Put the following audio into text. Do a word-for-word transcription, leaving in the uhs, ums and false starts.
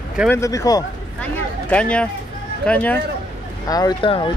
¿Qué vendes, mijo? Caña. Caña. Caña. Ah, ahorita, ahorita.